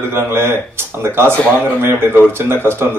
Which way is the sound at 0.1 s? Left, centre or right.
Right.